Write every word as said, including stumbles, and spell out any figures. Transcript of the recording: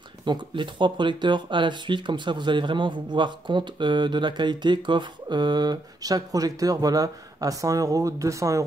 Donc les trois projecteurs à la suite, comme ça vous allez vraiment vous voir compte euh, de la qualité qu'offre euh, chaque projecteur, voilà, à cent euros, deux cents euros.